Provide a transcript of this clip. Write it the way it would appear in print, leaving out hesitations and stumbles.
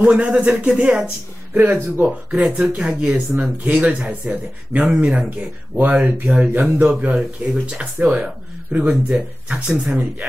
나도 저렇게 돼야지. 그래가지고 그래, 저렇게 하기 위해서는 계획을 잘 세워야 돼. 면밀한 계획, 월, 별, 연도별 계획을 쫙 세워요. 그리고 이제 작심삼일.